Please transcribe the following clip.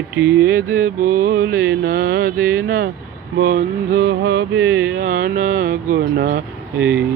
মিটিয়ে দেব লেনা দেনা, বন্ধ হবে আনাগোনা এই।